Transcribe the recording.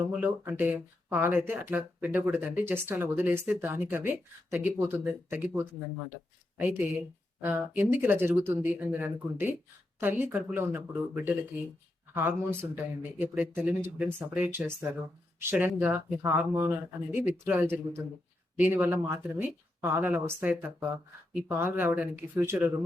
రొమ్ములో అంటే పాలైతే అట్లా పిండకూడదండి. జస్ట్ అలా వదిలేస్తే దానికవే తగ్గిపోతుందనమాట. అయితే ఎందుకు ఇలా జరుగుతుంది అని మీరు అనుకుంటే, తల్లి కడుపులో ఉన్నప్పుడు బిడ్డలకి హార్మోన్స్ ఉంటాయండి. ఎప్పుడైతే తల్లి నుంచి బిడ్డను సెపరేట్ చేస్తారో సడెన్గా ఈ హార్మోన్ అనేది విత్డ్రాయల్ జరుగుతుంది. దీనివల్ల మాత్రమే పాలు అలా వస్తాయి తప్ప, ఈ పాలు రావడానికి ఫ్యూచర్లో రొమ్ము